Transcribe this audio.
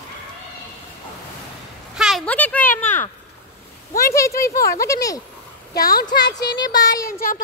Hey, look at Grandma. 1, 2, 3, 4. Look at me. Don't touch anybody and jump.